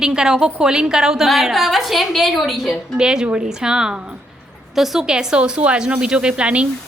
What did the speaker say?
કરાવો, આખો ખોલીને કરાવું તો મેળા. મારે તો આવા સેમ બે જોડી છે. બે જોડી છે, હા. તો શું કહેશો, શું આજનો બીજો કંઈ પ્લાનિંગ?